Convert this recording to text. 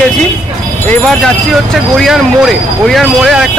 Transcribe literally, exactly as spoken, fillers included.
এইবার যাচ্ছি হচ্ছে গড়িয়ার মোড়ে। গড়িয়ার মোড়ে আরেকটা।